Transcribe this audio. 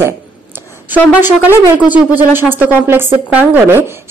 সোমবার সকালে বেলকুচি উপজেলা স্বাস্থ্য কমপ্লেক্সের প্রাঙ্গণে।